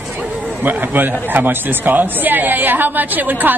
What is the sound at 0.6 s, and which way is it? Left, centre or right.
A woman's voice, right.